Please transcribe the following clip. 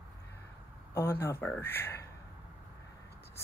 All over.